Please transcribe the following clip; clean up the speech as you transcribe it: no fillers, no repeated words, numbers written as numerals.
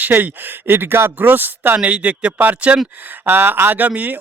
সেই ঈদগাহ গোরস্থানেই দেখতে পারছেন আগামী।